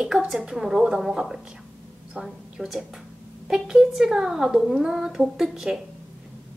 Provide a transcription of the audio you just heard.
메이크업 제품으로 넘어가 볼게요. 우선 이 제품. 패키지가 너무나 독특해.